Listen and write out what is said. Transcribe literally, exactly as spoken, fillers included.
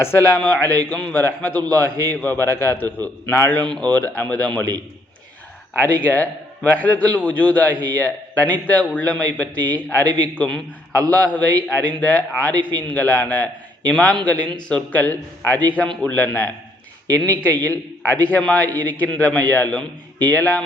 அஸ்ஸலாமு அலைக்கும் வரஹ்மத்துல்லாஹி வபரகாத்துஹு. நாளும் ஓர் அமுதமொழி. அறிக, வஹ்தத்துல் வுஜூதாகிய தனித்த உள்ளமை பற்றி அறிவிக்கும் அல்லாஹுவை அறிந்த ஆரிஃபீன்களான இமாம்களின் சொற்கள் அதிகம் உள்ளன. எண்ணிக்கையில் அதிகமாயிருக்கின்றமையாலும் இயலாமையாலும்.